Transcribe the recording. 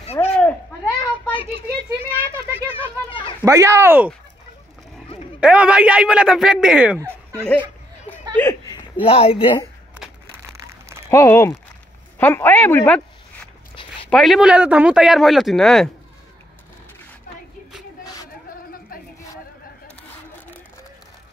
अरे हम पैकेटिए छीने आ तो देखिए सब। भैया ओ ए भैया आई बोला तो फेंक दे। लाई दे। हो हम ए बुढ़ पहले बोला तो हमहू तैयार भइल हती ना।